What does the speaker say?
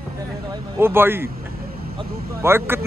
ओ भाई भाई कितने।